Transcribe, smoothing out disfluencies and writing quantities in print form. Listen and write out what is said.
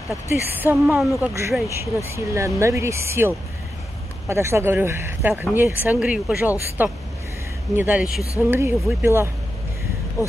Так ты сама, ну как женщина сильная, набери сил. Подошла, говорю, так, мне сангрию, пожалуйста. Мне дали чуть сангрию, выпила. О,